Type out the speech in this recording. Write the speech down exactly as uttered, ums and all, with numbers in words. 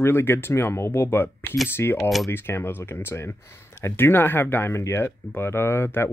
Really good to me on mobile, but P C, all of these camos look insane. I do not have diamond yet, but uh, that